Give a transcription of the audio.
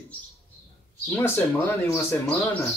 Uma semana em uma semana.